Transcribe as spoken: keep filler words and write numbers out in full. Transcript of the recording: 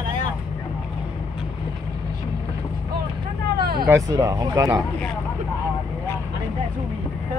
哦，看到了。应该是的，红竿啊。